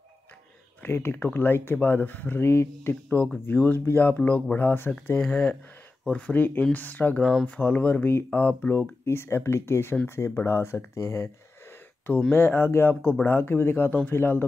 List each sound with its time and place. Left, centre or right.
0.8 s speech: left
3.4 s speech: left
8.7 s speech: left
12.3 s speech: left